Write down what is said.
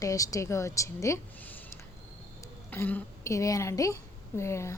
టేస్టీగా వచ్చింది. ఇవేనండి.